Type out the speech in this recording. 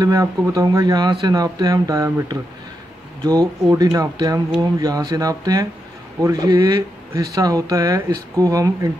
मैं आपको बताऊंगा, यहाँ से नापते हैं हम डायामीटर, जो OD नापते हैं हम, वो हम यहाँ से नापते हैं। और ये हिस्सा होता है, इसको हम।